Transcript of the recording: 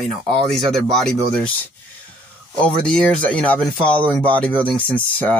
All these other bodybuilders over the years. You know, I've been following bodybuilding since